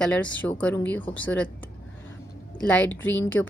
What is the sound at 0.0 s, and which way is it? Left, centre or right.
A woman's voice, centre.